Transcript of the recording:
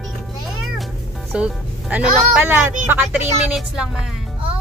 So, ano lang pala, baka 3 minutes lang, man.